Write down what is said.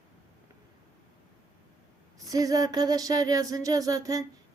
Siz arkadaşlar yazınca zaten.